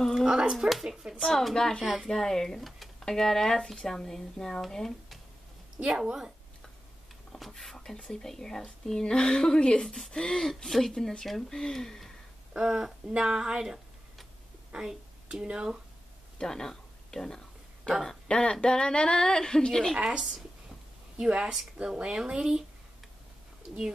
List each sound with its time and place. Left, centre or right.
0.5 s speech: centre
0.8 s speech: centre
1.2 s speech: centre
1.8 s a woman's voice: centre
2.0 s speech: centre
5.8 s speech: right
7.3 s speech: centre
9.0 s speech: left
12.5 s a woman's voice: centre
16.3 s a sound: centre
17.9 s speech: left
20.0 s a woman's voice: centre